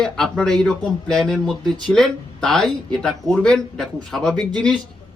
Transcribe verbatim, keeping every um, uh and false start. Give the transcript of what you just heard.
আপনারা এইরকম প্ল্যানের মধ্যে ছিলেন, তাই এটা করবেন, এটা খুব স্বাভাবিক জিনিস।